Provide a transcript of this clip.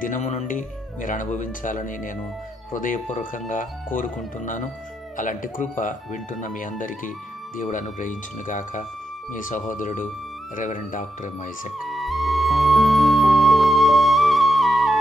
దినము నుండి మీరు అనుభవించాలని నేను హృదయపూర్వకంగా కోరుకుంటున్నాను. అలాంటి కృప వింటున్న మీ అందరికీ దేవుడు అనుగ్రహించునుగాక. మీ సహోదరుడు రెవరెండ్ డాక్టర్ ఎం ఐసక్.